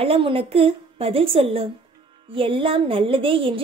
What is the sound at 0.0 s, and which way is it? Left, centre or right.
Child singing, right.